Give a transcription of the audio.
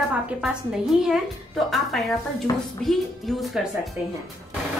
आपके पास नहीं है तो आप पाइनएप्पल जूस भी यूज कर सकते हैं।